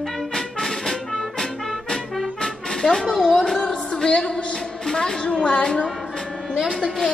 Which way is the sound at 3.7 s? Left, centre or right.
Centre.